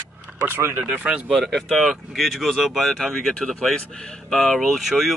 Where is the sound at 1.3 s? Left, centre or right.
Centre.